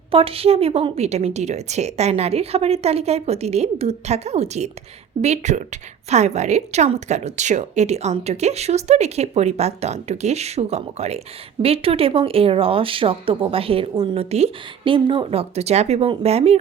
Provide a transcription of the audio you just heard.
Potassium এবং vitamin D রয়েছে, তাই নারীর খাবারের তালিকায় প্রতিদিন দুধ থাকা উচিত। বিটরুট ফাইবারের চমৎকার উৎস। এটি অন্ত্রকে সুস্থ রেখে পরিপাকতন্ত্রকে সুগম করে। বিটরুট এবং এর রস রক্ত প্রবাহের উন্নতি, নিম্ন রক্তচাপ এবং ব্যায়ামের